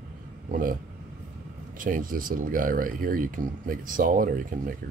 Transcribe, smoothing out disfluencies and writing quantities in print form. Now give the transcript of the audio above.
Want to change this little guy right here. You can make it solid or you can make it